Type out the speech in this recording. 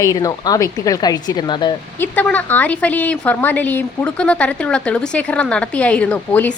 ആയിരുന്നു ആ വ്യക്തികൾ കഴിച്ചിരുന്നത്. ഇത്തവണ ആരിഫ് അലിയെയും ഫർമാൻ അലിയെയും കുടുക്കുന്ന തരത്തിലുള്ള തെളിവ് ശേഖരണം നടത്തിയായിരുന്നു പോലീസ്.